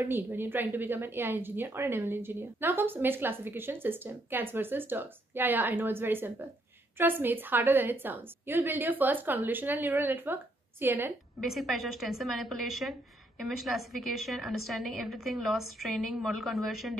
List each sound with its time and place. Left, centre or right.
0.0 s a woman's voice: right
11.5 s a woman's voice: centre